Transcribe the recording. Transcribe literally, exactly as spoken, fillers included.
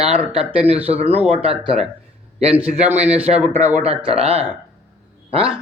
ಯಾರು ಕತ್ತೆ ನಿಲ್ಸಿದ್ರು ಓಟ್ ಹಾಕ್ತಾರೆ. ಏನು ಸಿದ್ದರಾಮಯ್ಯನ ಹೆಸ್ರು ಹೇಳ್ಬಿಟ್ರೆ ಓಟ್ ಹಾಕ್ತಾರಾ? ಹಾಂ.